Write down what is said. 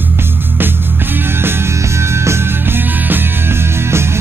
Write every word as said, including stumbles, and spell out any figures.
(no speech)